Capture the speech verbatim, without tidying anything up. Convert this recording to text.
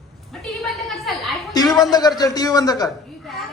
मग टीव्ही बंद कर, चल आयफोन. टीव्ही बंद कर, चल, टीव्ही बंद कर.